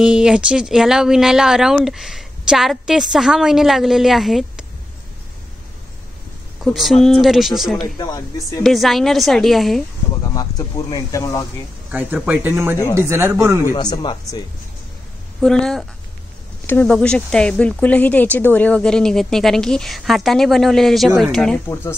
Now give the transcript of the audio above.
ह्याला विणायला अराउंड 4 ते 6 महिने लागलेले आहेत. खूप सुंदर अशी साडी, एकदम अगदी सेम. डिझायनर साडी आहे. बघा, मागचं पूर्ण इंटरलॉक आहे. काहीतरी पैठणीमध्ये डिझायनर बनवून घेतलं. पूर्ण असं मागचं आहे. पूर्ण तुम्ही बघू शकताय, बिलकुलही त्याचे दोरे वगैरे निघत नाही, कारण की हाताने बनवलेल्या ज्या पैठण्या. आणि पुढचं.